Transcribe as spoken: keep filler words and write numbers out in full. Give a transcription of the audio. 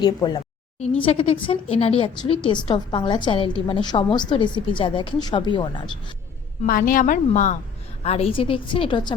বেরিয়ে পড়লাম। ইনি যাকে দেখছেন এনারই actually test of Bangla চ্যানেলটি, মানে সমস্ত রেসিপি যা দেখেন সবই ওনার, মানে আমার মা। আর এই যে দেখছেন এটা হচ্ছে।